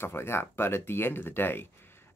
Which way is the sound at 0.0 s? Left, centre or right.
Left.